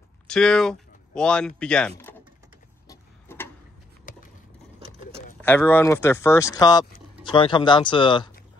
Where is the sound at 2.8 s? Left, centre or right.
Centre.